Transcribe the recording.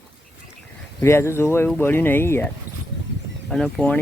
વ્યાજ જોવો એવું બળ્યું નહીં યાર. અને પાણી.